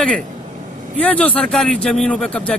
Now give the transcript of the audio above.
लगे। ये जो सरकारी जमीनों पर कब्जा।